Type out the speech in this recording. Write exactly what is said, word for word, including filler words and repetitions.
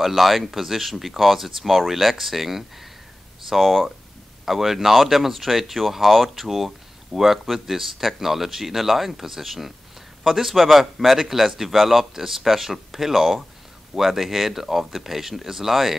A lying position because it's more relaxing. So I will now demonstrate you how to work with this technology in a lying position. For this, Weber Medical has developed a special pillow where the head of the patient is lying.